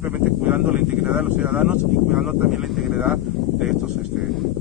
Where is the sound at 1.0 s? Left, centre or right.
Centre.